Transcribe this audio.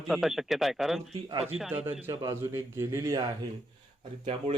आता शक्यता आहे, कारण अजितदादांच्या बाजूने गेलेली आहे आणि त्यामुळे.